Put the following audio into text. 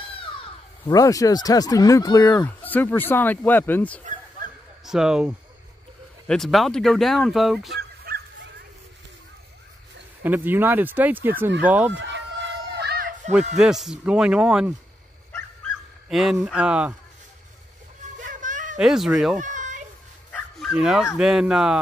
Russia is testing nuclear supersonic weapons. So it's about to go down, folks. And if the United States gets involved with this going on in Israel, you know, then